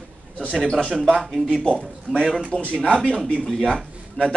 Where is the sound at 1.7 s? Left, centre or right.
Left.